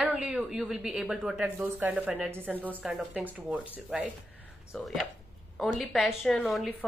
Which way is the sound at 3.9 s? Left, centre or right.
Centre.